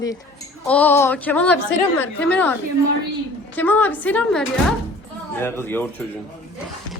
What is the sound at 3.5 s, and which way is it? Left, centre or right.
A woman's voice, centre.